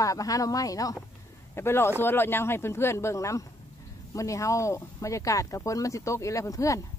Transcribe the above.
ป่ามาหาหน่อไม้เนาะ ไปเลาะสวนเลาะหยังให้เพื่อนๆ เบิ่งนำ มื้อนี้เฮาบรรยากาศกับฝนมันสิตกอีกแล้วเพื่อนๆ